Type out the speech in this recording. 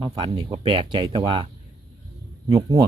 มาฝันนี่ก็แปลกใจแต่ว่า ยกงัว